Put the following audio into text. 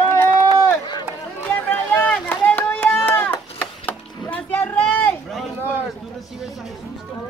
Muy bien, Brian, aleluya. Gracias, Rey. Brian Juárez, tú recibes a Jesús como